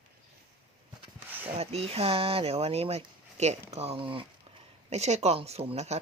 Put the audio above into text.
สวัสดีค่ะ เดี๋ยววันนี้มาแกะกล่อง ไม่ใช่กล่องสุ่มนะคะ